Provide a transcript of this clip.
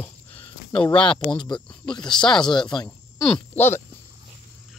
No ripe ones, but look at the size of that thing. Love it.